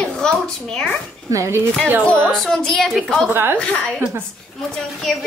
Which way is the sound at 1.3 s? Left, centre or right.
Right.